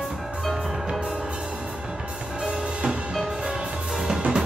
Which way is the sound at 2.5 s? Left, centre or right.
Right.